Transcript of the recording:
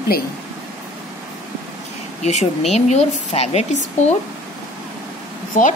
Play. You should name your favorite sport. What